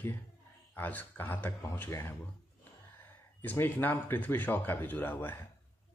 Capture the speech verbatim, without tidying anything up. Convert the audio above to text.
आज कहाँ तक पहुँच गए हैं वो। इसमें एक नाम पृथ्वी शॉ का भी जुड़ा हुआ है।